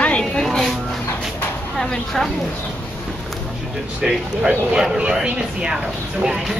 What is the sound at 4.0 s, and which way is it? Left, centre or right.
Speech, centre.